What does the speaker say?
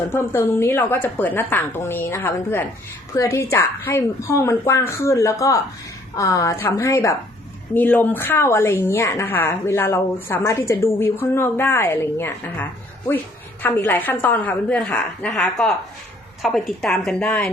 เพิ่มเติมตรงนี้เราก็จะเปิดหน้าต่างตรงนี้นะคะเพื่อนๆเพื่อที่จะให้ห้องมันกว้างขึ้นแล้วก็ ทำให้แบบมีลมเข้าอะไรอย่างเงี้ยนะคะ เวลาเราสามารถที่จะดูวิวข้างนอกได้อะไรเงี้ยนะคะอุ้ยทำอีกหลายขั้นตอนค่ะเพื่อนๆค่ะนะคะ ก็ เข้าไปติดตามกันได้